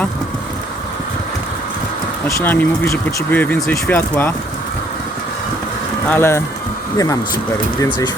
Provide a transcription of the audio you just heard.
Maszyna mi mówi, że potrzebuje więcej światła, ale nie mam super więcej.